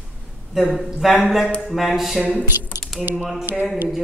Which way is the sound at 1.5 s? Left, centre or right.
Centre.